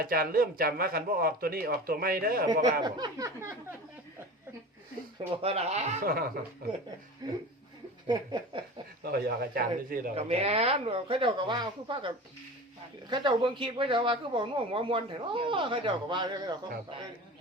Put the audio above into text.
อาจารย์เริ่มจำว่าคันบ่ออกตัวนี้ออกตัวใหม่เด้อบ่ว่าบ่ บ่นะ ก็อยากอาจารย์ซื่อๆดอก ก็แม่นเขาเจ้าก็ว่าคือพากันเขาเจ้าเบิ่งคลิปเขาเจ้าว่าคือบ่นัวหัวมวนแท้เนาะเขาเจ้าก็ว่าเขาเจ้าก็